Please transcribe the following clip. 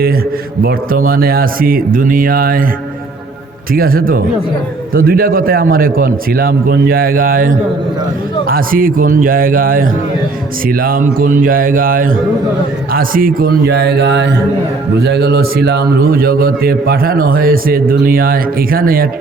বর্তমানে আসি দুনিয়ায়। ঠিক আছে তো? তো দুইটা কথাই আমার এখন, ছিলাম কোন জায়গায়, আসি কোন জায়গায়, ছিলাম কোন জায়গায়, আসি কোন জায়গায়। বোঝা গেল ছিলাম রূহ জগতে, পাঠানো হয়েছে দুনিয়ায়। এখানে।